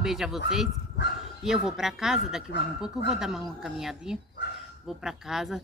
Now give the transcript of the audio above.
Beijo a vocês. E eu vou pra casa, daqui um pouco eu vou dar uma caminhadinha. Vou pra casa.